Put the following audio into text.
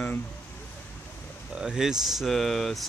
His